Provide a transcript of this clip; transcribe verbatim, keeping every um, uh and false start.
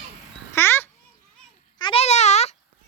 ฮะ หาได้เลยเหรอ